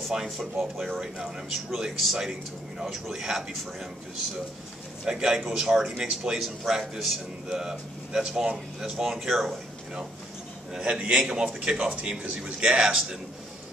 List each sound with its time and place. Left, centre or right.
0.1 s a man's voice: centre
5.0 s speech: centre
10.8 s speech: right